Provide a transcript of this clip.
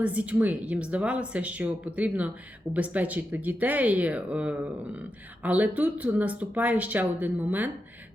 З дітьми. Їм здавалося, що потрібно убезпечити дітей, але тут наступає ще один момент.